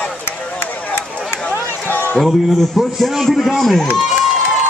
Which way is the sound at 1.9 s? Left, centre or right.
Left.